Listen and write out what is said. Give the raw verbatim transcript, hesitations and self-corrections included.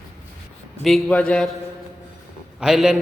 Big Bazaar island.